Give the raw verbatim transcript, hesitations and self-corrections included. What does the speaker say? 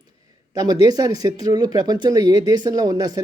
తమ దేశానికి శత్రువులు ప్రపంచంలో ఏ దేశంలో ఉన్నా సరే.